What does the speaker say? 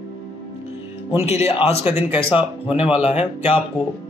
उनके लिए आज का दिन कैसा होने वाला है, क्या आपको